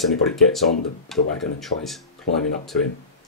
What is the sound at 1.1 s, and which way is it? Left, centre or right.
Speech, centre.